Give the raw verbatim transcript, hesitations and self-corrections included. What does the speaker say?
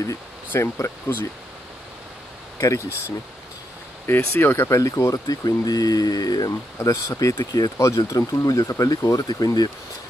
Sempre così, carichissimi. E sì, ho i capelli corti, quindi adesso sapete che oggi è il trentuno luglio, ho i capelli corti, quindi.